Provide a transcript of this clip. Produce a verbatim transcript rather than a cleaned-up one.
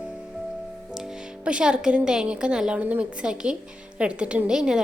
ഇപ്പോൾ ശർക്കരയും തേങ്ങയൊക്കെ നല്ലോണം ഒന്ന് മിക്സാക്കി എടുത്തിട്ടുണ്ട്. ഇനി അത്.